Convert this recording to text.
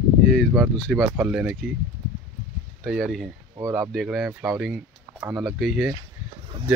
ये इस बार दूसरी बार फल लेने की तैयारी है और आप देख रहे हैं फ्लावरिंग आना लग गई है।